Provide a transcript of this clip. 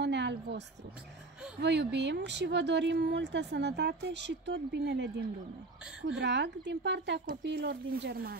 Al vostru. Vă iubim și vă dorim multă sănătate și tot binele din lume. Cu drag, din partea copiilor din Germania.